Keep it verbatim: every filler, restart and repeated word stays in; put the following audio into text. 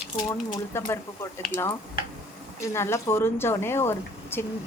Spoon உளுத்தம்பருப்பு போட்டுக்கலாம். இது நல்லா பொரிஞ்சோடனே ஒரு சின்.